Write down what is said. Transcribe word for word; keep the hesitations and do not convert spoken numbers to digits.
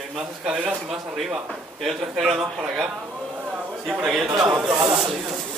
Hay más escaleras y más arriba. Y hay otra escalera más para acá. Sí, por aquí hay otra, otra bala salida.